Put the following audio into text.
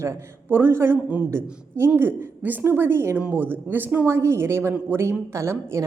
பொருள்களும் உண்டு. இங்கு விஷ்ணுபதி எனும்போது விஷ்ணுவாகிய இறைவன் உறையும் தலம் என.